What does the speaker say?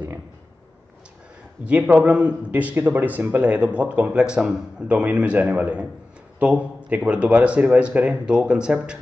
ये problem dish की तो बड़ी सिंपल है, तो बहुत कॉम्प्लेक्स हम डोमेन में जाने वाले हैं। तो एक बार दोबारा से रिवाइज करें दो कंसेप्ट।